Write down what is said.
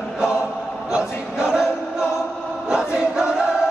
La Zingarella, la Zingarella.